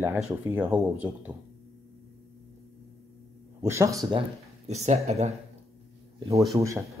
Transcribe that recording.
عاشوا فيها هو وزوجته. والشخص ده السقا ده اللي هو شوشة.